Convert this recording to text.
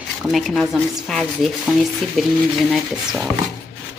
Como é que nós vamos fazer com esse brinde, né, pessoal?